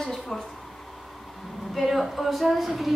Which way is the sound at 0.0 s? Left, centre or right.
Centre.